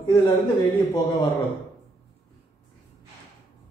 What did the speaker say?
இதிலிருந்து வெளியே போக வர்றது.